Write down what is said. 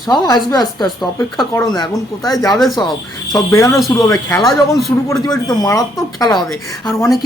সব আসবে আস্তে আস্তে, অপেক্ষা করো না। এখন কোথায় যাবে সব, সব বেরানো শুরু হবে। খেলা যখন শুরু করেছি বলছি তো মারাত্মক খেলা হবে। আর অনেকে।